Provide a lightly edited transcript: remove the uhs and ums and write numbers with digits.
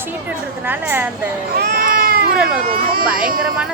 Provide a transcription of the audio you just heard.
ஷீட்டுன்றதுனால அந்த தூறல் வந்து ரொம்ப பயங்கரமான.